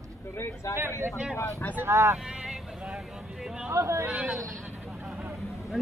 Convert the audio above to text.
Ah.